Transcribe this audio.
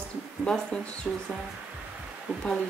Bastante de usar o palito.